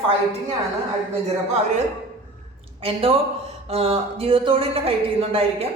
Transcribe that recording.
Fighting ആണ് adventure. അപ്പോൾ അവർ എന്തോ ജീവിതത്തോട് തന്നെ ഫൈറ്റ് ചെയ്യുന്നുണ്ടായിരിക്കാം.